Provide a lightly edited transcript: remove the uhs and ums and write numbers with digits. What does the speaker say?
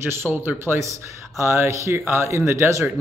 Just sold their place here in the desert.